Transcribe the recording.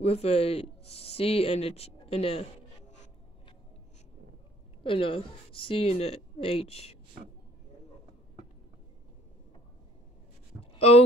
With a C and a Ch and a C and a H. O.